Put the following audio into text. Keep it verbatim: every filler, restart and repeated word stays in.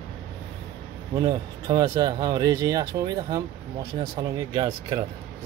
Buni qilmasa ham rejim yaxshi bo'lmaydi, ham mashina salonga gaz kiradi.